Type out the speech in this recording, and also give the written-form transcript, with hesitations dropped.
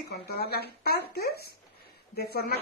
Con todas las partes, de forma